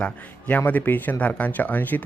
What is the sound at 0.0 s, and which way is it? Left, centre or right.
Speech, centre.